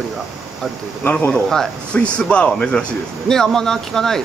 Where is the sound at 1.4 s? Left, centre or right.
Centre.